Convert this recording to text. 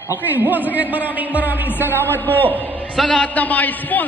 Okay, once again, maraming maraming salamat po sa lahat ng mga sponsor.